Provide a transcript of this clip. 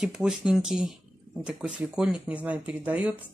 Постненький. Такой свекольник, не знаю, передает.